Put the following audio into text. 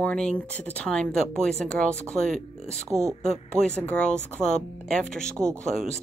Morning to the time the Boys and Girls Club after school closed.